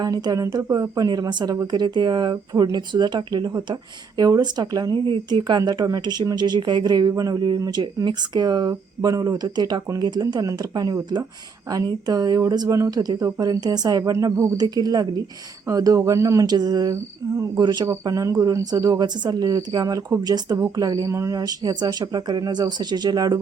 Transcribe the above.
आणि त्यानंतर पनीर मसाला वगैरे ते फोडणीतसुद्धा टाकलेलं होता. एवढंच टाकलं आणि ती कांदा टोमॅटोची म्हणजे जी काही ग्रेव्ही बनवली, म्हणजे मिक्स बनवलं होतं, ते टाकून घेतलं आणि त्यानंतर पाणी ओतलं. आणि तर एवढंच बनवत होते तोपर्यंत या साहेबांना भूक देखील लागली. दोघांना म्हणजे गुरुच्या पप्पांना आणि गुरूंचं दोघांचं चाललेलं होतं की आम्हाला खूप जास्त भूक लागली, म्हणून ह्याचा अशा प्रकारे ना जवसाचे जे लाडू.